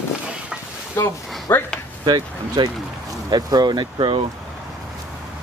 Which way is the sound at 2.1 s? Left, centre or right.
Right.